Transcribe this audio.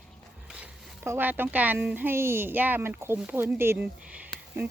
เพราะว่าต้องการให้หญ้ามันคลุมพื้นดิน มัน